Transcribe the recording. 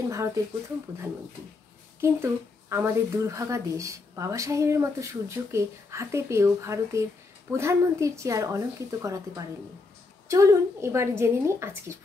ভারতের প্রথম প্রধানমন্ত্রী। কিন্তু আমাদের দুর্ভাগা দেশ বাবা সাহেবের মতো সূর্যকে হাতে পেয়েও ভারতের প্রধানমন্ত্রীর চেয়ার অলঙ্কৃত করাতে পারেনি। চলুন এবার জেনে নিই আজকের।